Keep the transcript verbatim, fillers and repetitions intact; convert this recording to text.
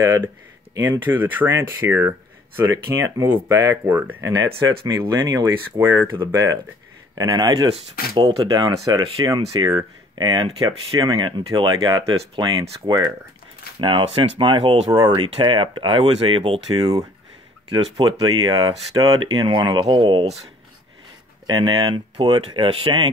Into the trench here so that it can't move backward, and that sets me lineally square to the bed. And then I just bolted down a set of shims here and kept shimming it until I got this plane square. Now, since my holes were already tapped, I was able to just put the uh, stud in one of the holes and then put a shank.